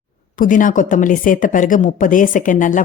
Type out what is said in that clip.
புதினா கொத்தமல்லி சேர்த்த பிறகு 30 செகண்ட் நல்லா.